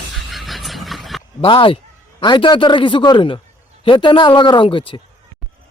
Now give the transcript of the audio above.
ভাই, আমি তো এতটা কিছু করি না, হেতে না আলাদা রং করছে।